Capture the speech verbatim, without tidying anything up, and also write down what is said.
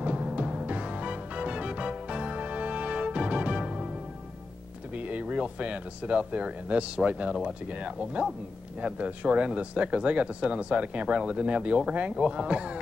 To be a real fan to sit out there in this right now to watch a game. Yeah, well, Milton had the short end of the stick because they got to sit on the side of Camp Randall that didn't have the overhang. Oh.